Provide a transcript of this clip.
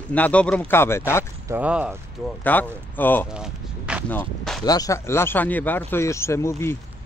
Na dobrą kawę, tak? Tak, to, Tak? O, Tak. No. Lasza nie bardzo jeszcze mówi.